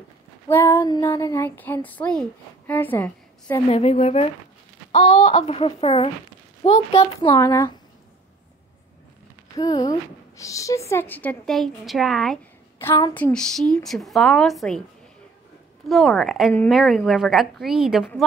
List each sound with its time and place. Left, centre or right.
0.5 s speech: centre
3.7 s speech: left
7.3 s speech: centre
9.6 s a woman's voice: centre
15.9 s a woman's voice: centre